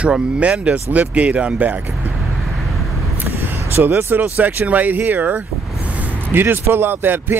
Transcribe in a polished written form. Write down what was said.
Tremendous lift gate on back. So this little section right here, you just pull out that pin.